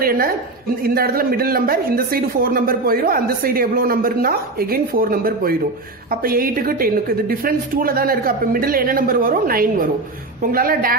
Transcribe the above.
என்ன? இந்த இடத்துல மிடில் நம்பர், இந்த சைடு 4 நம்பர் போயிடும், அந்த சைடு எவ்வளோ நம்பர்னா எகைன் 4 நம்பர் போயிடும். அப்போ 8க்கு 10க்கு இது டிஃபரன்ஸ் 2ல தானே இருக்கு. அப்போ மிடில் என்ன நம்பர் வரும்? 9 வரும். உங்களால.